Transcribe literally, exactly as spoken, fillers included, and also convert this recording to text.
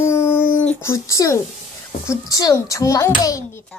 구 층, 구 층 전망대입니다.